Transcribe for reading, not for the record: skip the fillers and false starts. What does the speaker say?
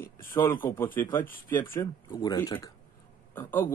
Solką posypać z pieprzem. Ogóreczek.